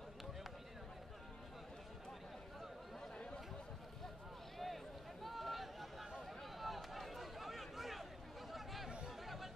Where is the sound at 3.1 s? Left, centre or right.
Left.